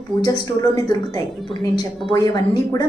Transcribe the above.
పూజా స్టోర్లోనే దొరుకుతాయి. ఇప్పుడు నేను చెప్పబోయేవన్నీ కూడా.